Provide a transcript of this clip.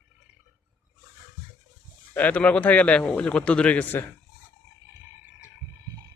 তোমরা কোথায় গেলে? ওই যে কত দূরে গেছে।